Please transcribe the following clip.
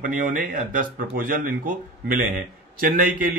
कंपनियों ने 10 प्रपोजल इनको मिले हैं। चेन्नई के लिए।